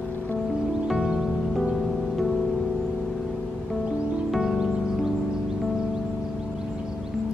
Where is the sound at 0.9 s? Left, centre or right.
Centre.